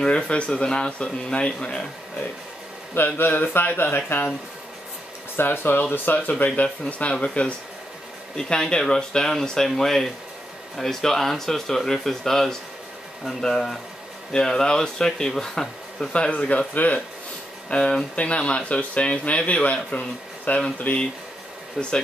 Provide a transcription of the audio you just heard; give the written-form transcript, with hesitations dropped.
Rufus is an absolute nightmare. Like, the fact that I can start Soiled is such a big difference now, because you can't get rushed down the same way. He's got answers to what Rufus does, and yeah, that was tricky, but the fact that I got through it. I think that match was changed. Maybe it went from 7-3 to 6.